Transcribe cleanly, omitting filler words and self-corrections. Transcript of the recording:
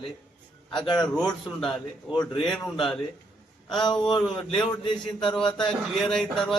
అక్కడ రోడ్స్ ఉండాలి, ఓ డ్రైన్ ఉండాలి. ఓ లేఅవుట్ చేసిన తర్వాత క్లియర్ అయిన తర్వాత.